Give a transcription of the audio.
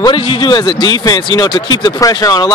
What did you do as a defense, you know, to keep the pressure on? A